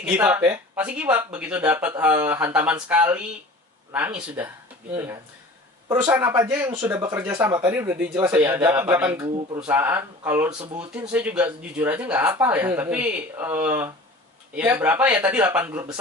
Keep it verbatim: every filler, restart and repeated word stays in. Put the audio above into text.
Give up ya? Pasti give up. Begitu dapat uh, hantaman sekali, nangis sudah, gitu Hmm. kan. Perusahaan apa aja yang sudah bekerja sama? Tadi udah dijelasin. Ya, ada delapan ribu perusahaan. Kalau sebutin saya juga jujur aja nggak hafal ya. Hmm, Tapi uh, ya, Ya. beberapa ya tadi delapan grup besar.